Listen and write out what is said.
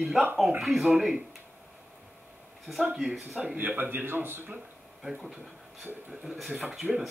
Il l'a emprisonné. C'est ça qui est. C'est ça. Il n'y a pas de dirigeant dans ce club? Ben, écoute, c'est factuel.